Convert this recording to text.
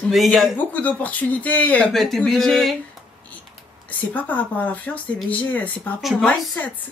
Mais il y a eu beaucoup d'opportunités. Ça peut être TBG. C'est pas par rapport à l'influence, TBG, c'est par rapport au mindset.